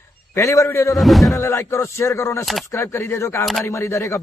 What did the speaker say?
પહેલી વાર વિડીયો જોતા તો ચેનલને લાઈક કરો, શેર કરો અને સબસ્ક્રાઇબ કરી દેજો કે આવનારી મારી દરેક.